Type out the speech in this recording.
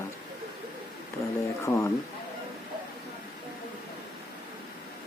তাহলে এখন।